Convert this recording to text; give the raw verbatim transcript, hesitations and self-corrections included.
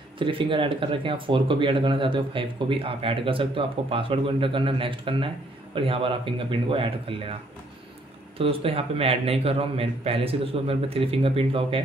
Three finger add कर रखे हैं, आप फोर को भी ऐड करना चाहते हो, फाइव को भी आप ऐड कर सकते हो। आपको पासवर्ड को एंटर करना है, नेक्स्ट करना है और यहाँ पर आप फिंगरप्रिंट को ऐड कर लेना। तो दोस्तों यहाँ पे मैं ऐड नहीं कर रहा हूँ, मैं पहले से दोस्तों मेरे पे three fingerprint lock है।